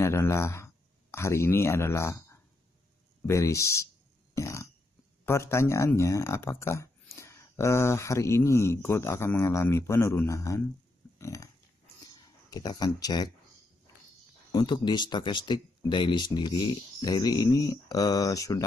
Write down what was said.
Adalah hari ini adalah bearish ya. Pertanyaannya, apakah hari ini gold akan mengalami penurunan? Ya. Kita akan cek untuk di stochastic daily sendiri. Daily ini sudah.